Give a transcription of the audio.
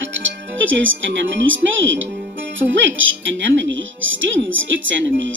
It is anemone's maid, for which anemone stings its enemies.